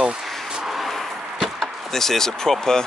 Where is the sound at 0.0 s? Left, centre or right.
Right.